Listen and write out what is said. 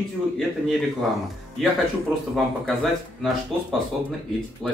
Видео это не реклама. Я хочу просто вам показать, на что способны эти пластины.